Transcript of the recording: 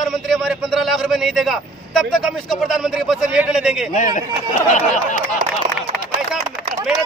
प्रधानमंत्री हमारे 15 लाख रुपए नहीं देगा तब तक हम इसको प्रधानमंत्री के पद से नहीं हटने देंगे। भाई साहब, मैंने।